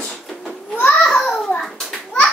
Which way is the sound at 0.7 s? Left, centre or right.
Left.